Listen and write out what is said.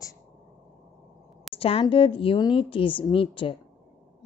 Standard unit is meter.